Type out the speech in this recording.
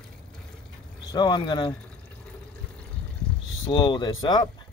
So I'm gonna slow this up.